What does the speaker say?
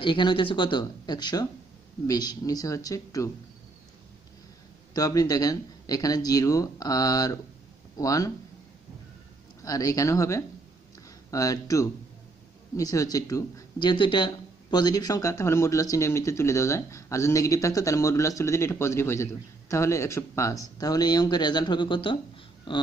এখানে হইতেছে কত? 120, নিচে হচ্ছে 2। তো আপনি দেখেন এখানে 0 আর 1, আর এখানে হবে 2, নিচে হচ্ছে 2। যেহেতু এটা পজিটিভ সংখ্যা তাহলে মডুলাস চিহ্ন এমনিতে তুলে দেওয়া যায়, আর যদি নেগেটিভ থাকতো তাহলে মডুলাস তুলে দিলে এটা পজিটিভ হয়ে যেত। তাহলে 105। তাহলে এই অঙ্কের রেজাল্ট হবে কত?